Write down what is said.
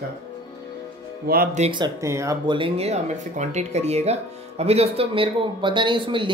वो आप देख सकते हैं। आप बोलेंगे, आप मेरे से कांटेक्ट करिएगा। अभी दोस्तों मेरे को पता नहीं उसमें।